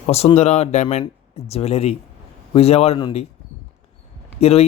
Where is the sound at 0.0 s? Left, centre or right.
Left.